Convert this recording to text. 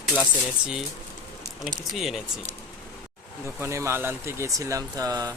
Plus এনেছি, অনেক কিছুই এনেছি। দোকানে মাল আনতে গেছিলাম, তা।